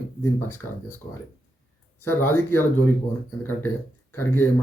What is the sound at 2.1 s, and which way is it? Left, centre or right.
Speech, centre.